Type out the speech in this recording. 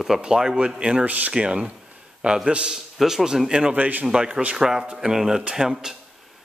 With a plywood inner skin. This was an innovation by Chris Craft and an attempt.